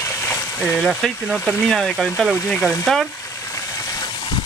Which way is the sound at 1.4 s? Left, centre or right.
Left.